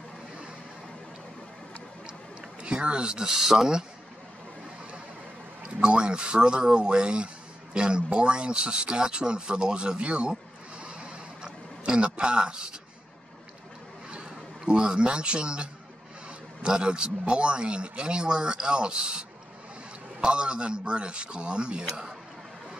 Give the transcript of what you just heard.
Here is the sun going further away in boring Saskatchewan for those of you in the past who have mentioned that it's boring anywhere else other than British Columbia.